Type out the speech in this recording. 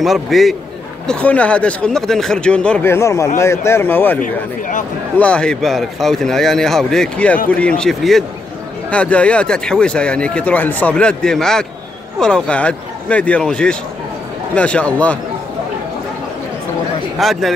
مربي. دوك خونا هذا شغل نقدر نخرجوا ندور به normal، ما يطير ما والو يعني. الله يبارك خاوتنا، يعني هاوليك ياكل يمشي في اليد، هدايا تاع تحويسه، يعني كي تروح للصابلات دي معاك وراه قاعد ما يديرونجيش ما شاء الله. عندنا.